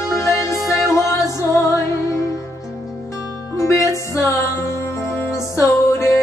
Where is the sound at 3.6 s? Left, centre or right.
Left.